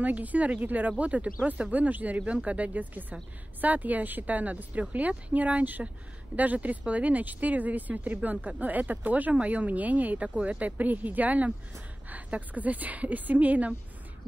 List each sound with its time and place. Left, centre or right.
0.0 s speech: right